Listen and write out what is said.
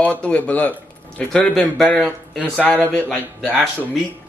All through it, but look, it could have been better inside of it, like the actual meat.